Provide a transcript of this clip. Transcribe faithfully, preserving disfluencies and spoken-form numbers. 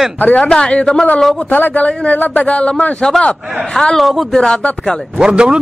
Aryaadhaha ciidamada loogu talagalay inay la dagaalamaan Shabaab xaa loogu diraa dad kale? War.